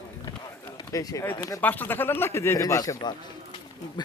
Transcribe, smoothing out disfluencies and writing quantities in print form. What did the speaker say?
এই সেই বাসটা দেখালেন না, এই যে বাস। বাস।